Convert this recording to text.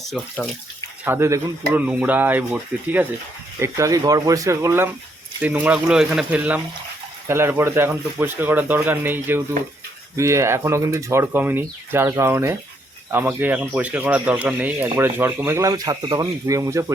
করতে হবে। ছাদে দেখুন পুরো নোংরায় ভর্তি, ঠিক আছে। একটু আগে ঘর পরিষ্কার করলাম, সেই নোংরাগুলো এখানে ফেললাম। ফেলার পরে তো এখন তো পরিষ্কার করার দরকার নেই, যেহেতু এখনও কিন্তু ঝড় কমেনি, যার কারণে আমাকে এখন পরিষ্কার করার দরকার নেই। একবারে ঝড় কমে গেলে আমি ছাদটা তখন ধুয়ে মুছে।